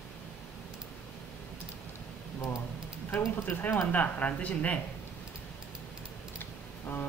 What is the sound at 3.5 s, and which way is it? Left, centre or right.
A woman's voice, left.